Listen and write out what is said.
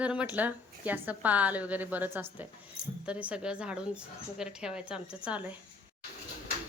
घर म्हटलं की असं पाल वगैरे बरंच असतंय, तर हे सगळं झाडून वगैरे ठेवायचं आमचं चालू आहे.